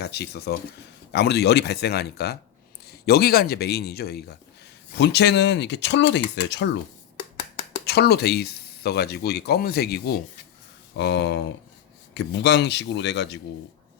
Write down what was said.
같이 있어서 아무래도 열이 발생하니까 여기가 이제 메인이죠. 여기가 본체는 이렇게 철로 돼 있어요. 철로 돼 있어가지고 이게 검은색이고 이렇게 무광식으로 돼가지고.